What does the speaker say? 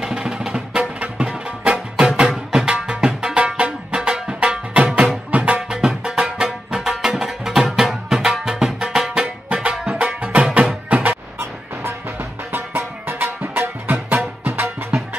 (no speech)